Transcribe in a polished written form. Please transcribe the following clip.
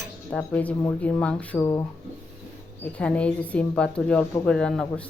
তারপরে এই যে মুরগির মাংস, এখানে এই যে সিম পাতুরি অল্প করে রান্না করছি।